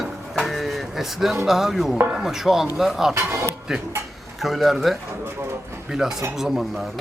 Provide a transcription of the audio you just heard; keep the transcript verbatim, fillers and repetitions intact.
Ee, eskiden daha yoğun ama şu anda artık bitti. Köylerde bilhassa bu zamanlarda.